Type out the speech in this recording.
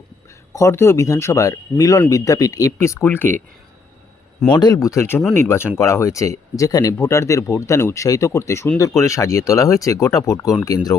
খড়দহ বিধানসভার মিলন বিদ্যাপীঠ এপি স্কুলকে মডেল বুথের জন্য নির্বাচন করা হয়েছে, যেখানে ভোটারদের ভোটদানে উৎসাহিত করতে সুন্দর করে সাজিয়ে তোলা হয়েছে গোটা ভোটগ্রহণ কেন্দ্র।